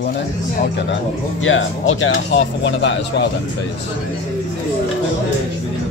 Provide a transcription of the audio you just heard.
You want it? I'll get that. Yeah, I'll get a half of one of that as well then, please.